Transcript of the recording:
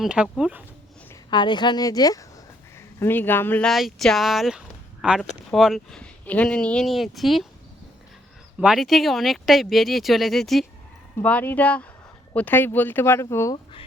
ঠাকুর। আর এখানে যে আমি গামলায় চাল আর ফল এখানে নিয়ে নিয়েছি। বাড়ি থেকে অনেকটাই বেরিয়ে চলে এসেছি। বাড়িটা কোথায় বলতে পারবো?